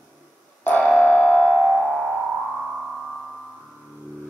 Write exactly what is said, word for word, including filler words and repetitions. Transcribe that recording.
(no speech)